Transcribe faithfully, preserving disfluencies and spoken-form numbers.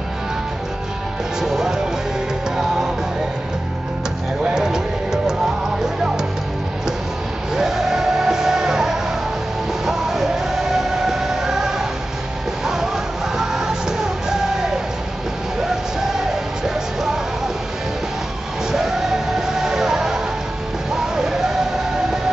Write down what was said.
So what do we go, and where did we go wrong? Here we go. Yeah, oh yeah. I wanna rise to pay the change is wrong. Yeah, oh yeah.